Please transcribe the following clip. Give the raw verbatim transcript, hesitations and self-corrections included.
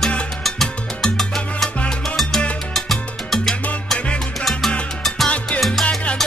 Vámonos pa'l monte, que el monte me gusta más. Aquí en la grande.